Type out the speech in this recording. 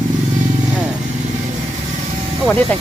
วันนี้แต่ง